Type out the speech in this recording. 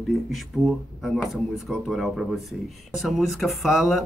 Expor a nossa música autoral para vocês. Essa música fala